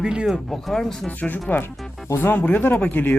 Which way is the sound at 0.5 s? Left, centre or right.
Centre.